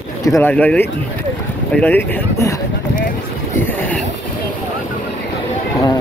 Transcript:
Kita lari-lari. Lari-lari.